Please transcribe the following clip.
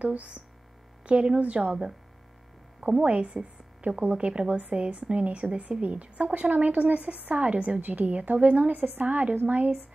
Que ele nos joga, como esses que eu coloquei para vocês no início desse vídeo. São questionamentos necessários, eu diria. Talvez não necessários, mas